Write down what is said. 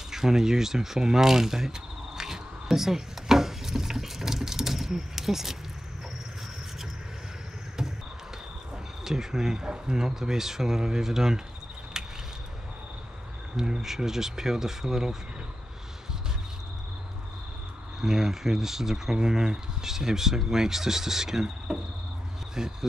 Trying to use them for marlin bait. Definitely not the best fillet I've ever done. I should have just peeled the fillet off. Yeah, I've heard this is the problem, eh? Just absolute wax just the skin. That